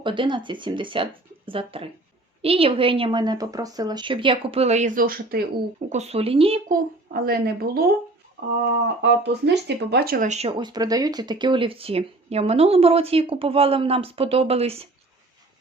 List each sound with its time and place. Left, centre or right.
0.0 s speech: centre; by 5.4 s right
5.9 s speech: right
7.1 s a woman's voice: right
9.0 s speech: right